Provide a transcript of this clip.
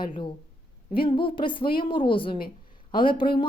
Він був при своєму розумі, але приймав.